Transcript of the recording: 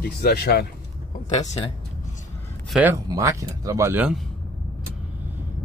O que vocês acharam? Acontece, né? Ferro, máquina, trabalhando.